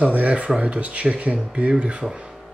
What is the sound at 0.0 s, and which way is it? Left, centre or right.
Speech, right.